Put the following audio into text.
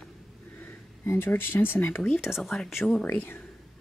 And Georg Jensen, I believe, does a lot of jewelry.